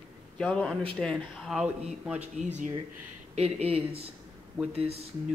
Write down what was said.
Y'all don't understand how much easier it is with this new.